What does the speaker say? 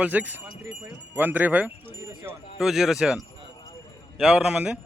66135 207. ఎవరు మంది?